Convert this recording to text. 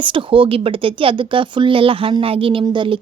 ಹೋಗಿ ಬಿಡ್ತೈತಿ. ಅದಕ್ಕೆ ಫುಲ್ ಎಲ್ಲ ಹಣ್ಣಾಗಿ ನಿಮ್ದು.